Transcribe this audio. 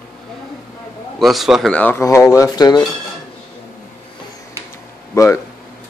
Less fucking alcohol left in it. But